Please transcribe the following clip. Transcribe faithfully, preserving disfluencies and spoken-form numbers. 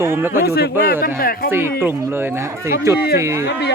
ตูมแล้วก็ยูทูบเบอร์นะฮะสี่กลุ่มเลยนะฮะสี่จุดสี่